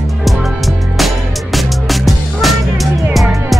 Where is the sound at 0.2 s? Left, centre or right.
Centre.